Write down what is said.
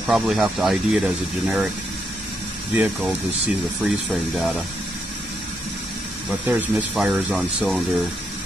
Probably have to ID it as a generic vehicle to see the freezeframe data. But there's misfires on cylinder.